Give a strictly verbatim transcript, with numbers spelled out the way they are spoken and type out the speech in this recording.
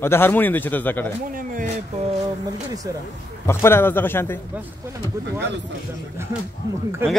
او د هارمونیم د چېرته زده کړی؟ هارمونیم په ملګري سره. په خپله بس دغه شانتې؟ بس خپله مې ګوتې والې. منګل.